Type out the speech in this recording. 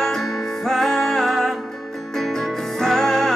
Fahren, fahren.